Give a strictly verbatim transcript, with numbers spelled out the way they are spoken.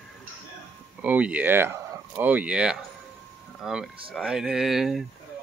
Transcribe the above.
Oh yeah, oh yeah. I'm excited.